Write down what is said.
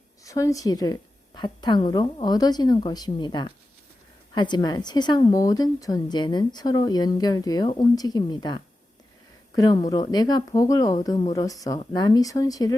손실을 바탕으로 얻어지는 것입니다. 하지만 세상 모든 존재는 서로 연결되어 움직입니다. 그러므로 내가 복을 얻음으로써 남이 손실을